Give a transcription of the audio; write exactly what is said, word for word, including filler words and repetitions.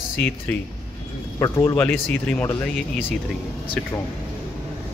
सी three petrol वाली सी three model है, ये ई सी थ्री है सिट्रॉन।